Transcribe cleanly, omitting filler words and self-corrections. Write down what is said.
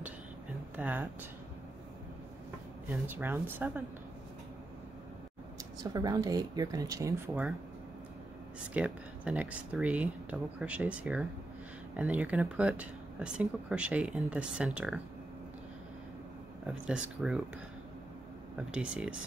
And that ends round 7. So for round 8, you're going to chain 4, skip the next 3 double crochets here, and then you're going to put a single crochet in the center of this group of DCs.